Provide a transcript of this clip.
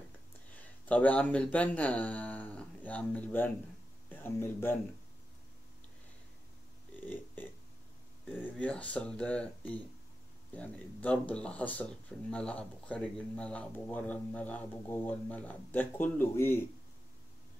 طب يا عم البنا، يا عم البنا، يا عم البنا، اللي بيحصل ده إيه؟ يعني الضرب اللي حصل في الملعب وخارج الملعب وبره الملعب وجوه الملعب ده كله إيه؟